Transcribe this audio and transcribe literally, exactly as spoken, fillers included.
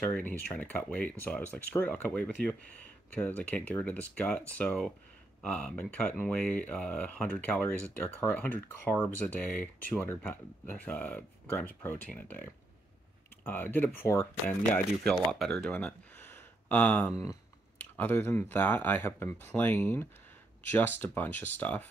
And he's trying to cut weight, and so I was like, screw it, I'll cut weight with you because I can't get rid of this gut. So, um, been cutting weight, uh, hundred calories or car-, hundred carbs a day, two hundred uh, grams of protein a day. I uh, did it before, and yeah, I do feel a lot better doing it. Um, other than that, I have been playing just a bunch of stuff.